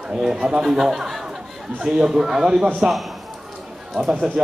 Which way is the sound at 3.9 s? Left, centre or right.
Centre.